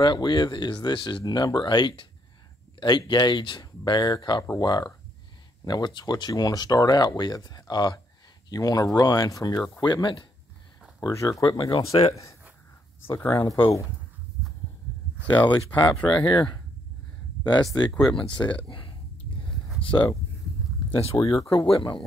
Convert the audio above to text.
Out with is this is number 8 gauge bare copper wire. Now what's what you want to start out with? You want to run from your equipment. Where's your equipment going to sit? Let's look around the pool. See all these pipes right here? That's the equipment set. So that's where your equipment